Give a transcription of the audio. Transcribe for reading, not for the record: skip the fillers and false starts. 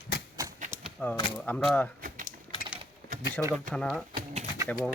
আমরা বিশালগড় থানা এবং